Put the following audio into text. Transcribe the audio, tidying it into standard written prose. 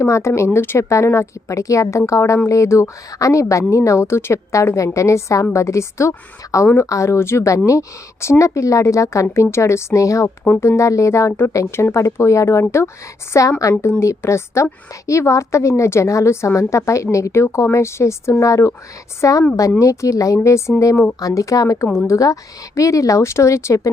మాత్రం ఎందుకు చెప్పానో నాకు ఇప్పటికీ అర్థం కావడం లేదు అని బన్నీ నవ్వుతూ చెప్తాడు. వెంటనే శామ్ బదిలిస్తూ, అవును ఆ రోజు బన్నీ చిన్న పిల్లాడిలా కనిపించాడు, స్నేహ ఒప్పుకుంటుందా లేదా అంటూ టెన్షన్ పడిపోయాడు అంటూ శామ్ అంటుంది. ప్రస్తుతం ఈ వార్త విన్న జనాలు సమంతపై నెగిటివ్ కామెంట్స్ చేస్తున్నారు. శామ్ బన్నీకి లైన్ వేసిందేమో, అందుకే ఆమెకు ముందుగా వీరి లవ్ స్టోరీ చెప్పిన.